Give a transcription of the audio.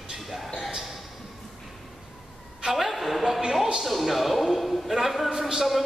To that. However, what we also know, and I've heard from some of